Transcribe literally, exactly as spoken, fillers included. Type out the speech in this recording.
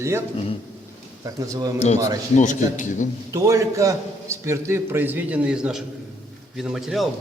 Лет, так называемые Ну, марочные. Это ножки какие, да? только спирты, произведенные из наших виноматериалов.